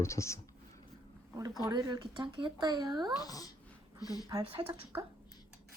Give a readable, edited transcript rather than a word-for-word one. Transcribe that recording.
쳤어. 우리 보리를 귀찮게 했다요. 보리 발 살짝 줄까?